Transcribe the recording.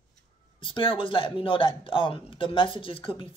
Spirit was letting me know that the messages could be